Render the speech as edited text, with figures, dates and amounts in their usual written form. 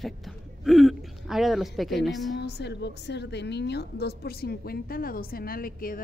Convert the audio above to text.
Perfecto. Área de los pequeños. Tenemos el boxer de niño, 2 por 50, la docena le queda.